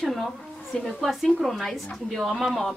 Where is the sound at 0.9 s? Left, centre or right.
Centre.